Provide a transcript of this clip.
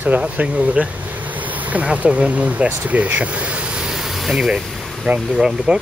To that thing over there. Gonna have to have an investigation. Anyway, round the roundabout.